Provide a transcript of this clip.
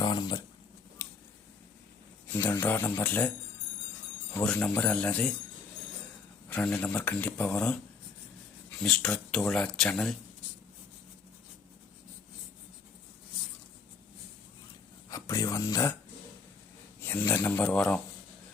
Draw number. இந்த draw நம்பரில் ஒரு நம்பர் அல்லது ரெண்டு நம்பர் கண்டிப்பாக வரும். மிஸ்டர் தோழா சேனல். அப்படி வந்தால் எந்த நம்பர் வரும்?